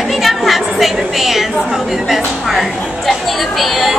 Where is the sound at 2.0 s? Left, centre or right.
Centre.